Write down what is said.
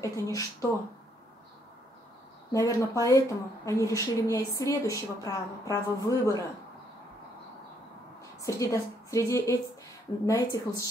Это ничто. Наверное, поэтому они лишили меня и следующего права, права выбора. На этих.